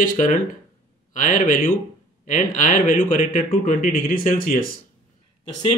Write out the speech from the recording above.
Current, IR value and IR value corrected to 20 degrees Celsius. The same.